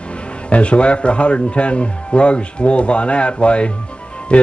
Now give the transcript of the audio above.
And so after 110 rugs wove on that, why,